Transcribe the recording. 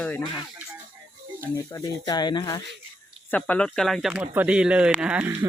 เลยนะคะ อันนี้ก็ดีใจนะคะ สับปะรดกำลังจะหมดพอดีเลยนะคะ